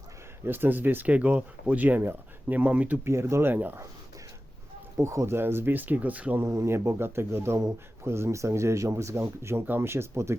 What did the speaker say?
Jestem z wiejskiego podziemia, nie ma mi tu pierdolenia. Pochodzę z wiejskiego schronu, niebogatego domu. Wchodzę z miejsca, gdzie ziomkami się spotykam.